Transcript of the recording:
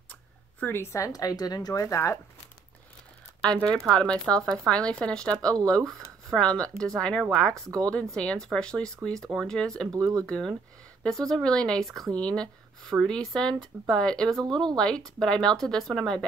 Fruity scent. I did enjoy that. I'm very proud of myself. I finally finished up a loaf from Designer Wax, Golden Sands, Freshly Squeezed Oranges, and Blue Lagoon. This was a really nice, clean, fruity scent, but it was a little light, but I melted this one in my